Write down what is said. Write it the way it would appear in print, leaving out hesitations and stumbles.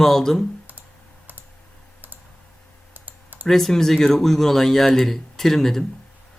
Aldım. Resmimize göre uygun olan yerleri trimledim.